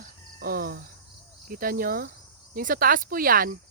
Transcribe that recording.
Oh. Kita nyo? Yung sa taas po yan.